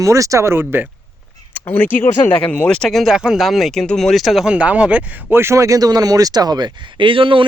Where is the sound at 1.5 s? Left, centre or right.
Left; by 4.5 s centre.